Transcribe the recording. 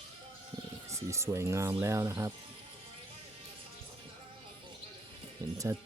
สีสวยงามแล้วนะครับ เห็นชัด